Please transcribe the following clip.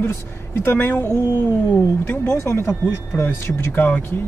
E também tem um bom isolamento acústico para esse tipo de carro aqui.